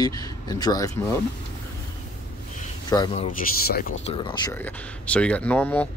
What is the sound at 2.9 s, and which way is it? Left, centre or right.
Speech, centre.